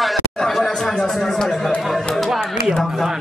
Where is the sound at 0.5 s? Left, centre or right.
Centre.